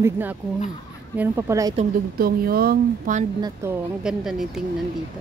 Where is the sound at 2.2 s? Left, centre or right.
Right.